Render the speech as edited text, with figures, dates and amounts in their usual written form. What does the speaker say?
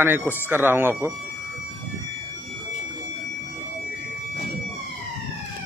की कोशिश कर रहा हूँ आपको।